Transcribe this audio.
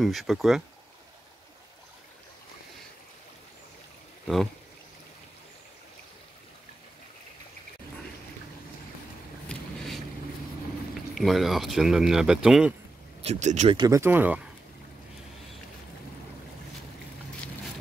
Ou je sais pas quoi. Non. Ouais, alors, tu viens de m'amener un bâton. Tu veux peut-être jouer avec le bâton alors.